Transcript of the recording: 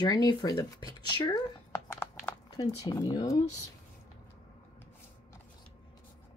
Journey for the picture continues.